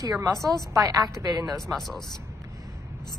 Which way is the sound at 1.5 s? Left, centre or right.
Centre.